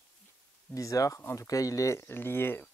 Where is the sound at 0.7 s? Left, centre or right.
Left.